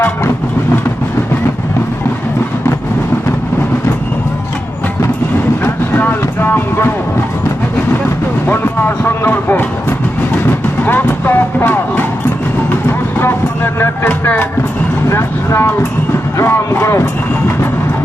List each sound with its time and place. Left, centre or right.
5.9 s vehicle: left
8.5 s a sound: left
10.8 s vehicle: left
13.1 s music: left
15.1 s speech: left